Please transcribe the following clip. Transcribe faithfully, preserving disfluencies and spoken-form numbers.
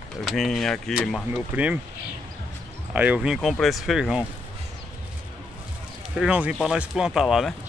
Eu vim aqui, mais meu primo. Aí eu vim comprar esse feijão. Feijãozinho para nós plantar lá, né?